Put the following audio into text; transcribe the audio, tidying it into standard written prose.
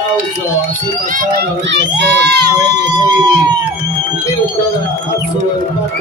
Aplauso, así pasado, ellos son ABN Heidi, directora Azul.